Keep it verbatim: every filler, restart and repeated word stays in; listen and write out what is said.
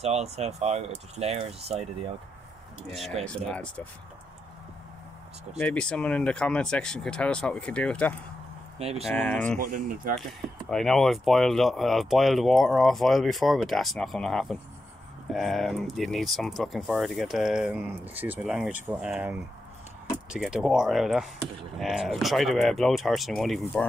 It's all self-aggregated, just layers aside of the yolk. You just scrape it out. Yeah, it's mad stuff. Disgusting. Maybe someone in the comment section could tell us what we could do with that. Maybe someone wants to Um, put it in the tractor. I know I've boiled I've boiled water off oil before, but that's not going to happen. Um, you need some fucking fire to get the, um, excuse me language, but um, to get the water out of that. Uh, I've tried to uh, blowtorch and it won't even burn.